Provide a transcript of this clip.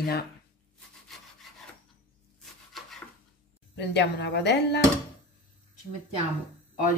Prendiamo una padella, ci mettiamo olio.